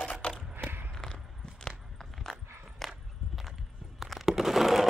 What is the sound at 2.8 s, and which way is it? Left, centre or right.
Walk, centre.